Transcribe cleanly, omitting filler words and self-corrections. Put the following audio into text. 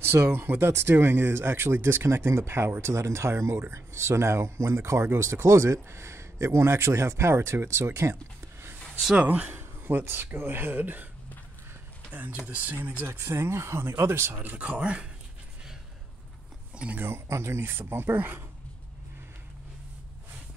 So what that's doing is actually disconnecting the power to that entire motor. So now when the car goes to close it, it won't actually have power to it, so it can't. So let's go ahead and do the same exact thing on the other side of the car. I'm going to go underneath the bumper.